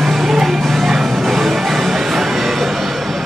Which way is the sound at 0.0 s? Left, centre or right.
Centre.